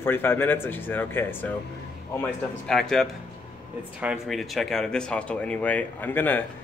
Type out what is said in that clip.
45 minutes, and she said, okay, so all my stuff is packed up. It's time for me to check out of this hostel anyway. I'm gonna